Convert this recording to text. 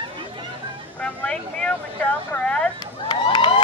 From Lakeview, Michelle Perez.